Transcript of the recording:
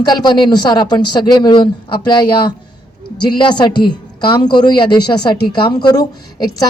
संकल्पनेनुसार आपण सगळे मिळून आपल्या या जिल्ह्यासाठी काम करू, या देशासाठी काम करू. एक.